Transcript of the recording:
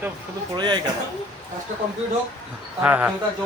শুধু পড়ে যায় কেন? কাজটা কমপ্লিট হোক। হ্যাঁ।